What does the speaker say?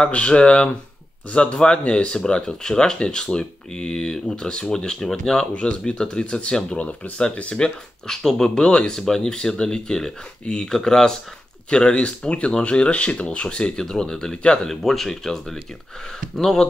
Также за 2 дня, если брать вот вчерашнее число и утро сегодняшнего дня, уже сбито 37 дронов. Представьте себе, что бы было, если бы они все долетели. И как раз террорист Путин, он же и рассчитывал, что все эти дроны долетят, или больше их сейчас долетит. Но вот.